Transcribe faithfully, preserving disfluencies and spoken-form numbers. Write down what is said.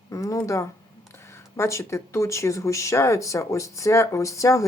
Ну да. Бачите, тучі згущаються, ось ця, ось ця.